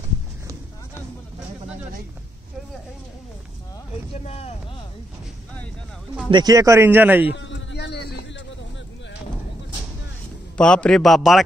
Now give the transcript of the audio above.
देखिए एकर इंजन है। बाप रे बाप, बड़ा।